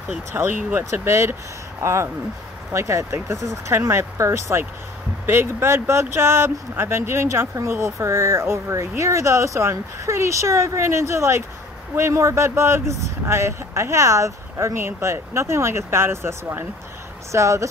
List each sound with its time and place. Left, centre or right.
0.3 s speech: right
5.2 s speech: right
17.3 s speech: right